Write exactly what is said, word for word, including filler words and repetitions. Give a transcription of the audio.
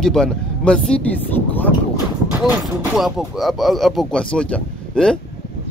Bana. Mercedes iko hapo. Wewe ufungua hapo hapo, hapo kwa soja. Eh?